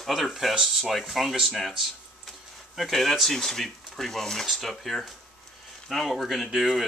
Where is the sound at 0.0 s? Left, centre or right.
Centre.